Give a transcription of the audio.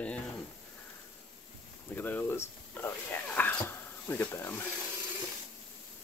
Look at those. Oh yeah. Look at them.